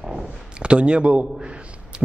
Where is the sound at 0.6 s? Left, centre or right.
Right.